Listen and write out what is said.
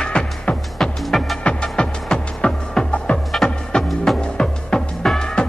(no speech)